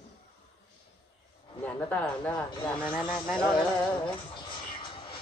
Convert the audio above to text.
Nyan, datang lah, datang lah. Nah, nah, nah, nah, nah, nah.